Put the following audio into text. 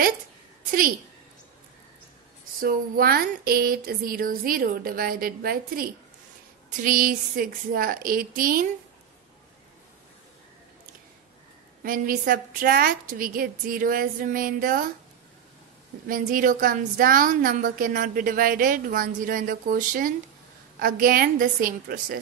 With 3. So 1800 divided by 3. 3 6 are 18. When we subtract, we get 0 as remainder. When 0 comes down, number cannot be divided, 1 0 in the quotient. Again, the same process.